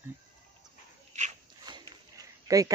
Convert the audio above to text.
Cây.